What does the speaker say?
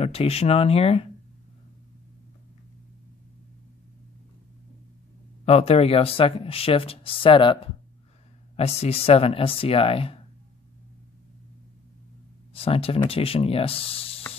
Notation on here. Oh, there we go. Second shift setup. I see 7 SCI. Scientific notation, yes.